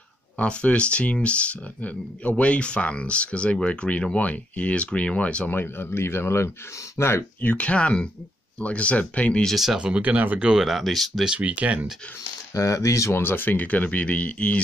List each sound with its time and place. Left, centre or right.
0.4 s speech: left
5.5 s speech: left
7.4 s speech: left
9.8 s speech: centre
10.0 s speech: right
10.4 s speech: centre
11.2 s speech: right
12.2 s speech: left
13.2 s speech: left